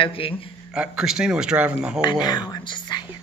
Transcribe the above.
Joking. Christina was driving the whole way. I know, I'm just saying.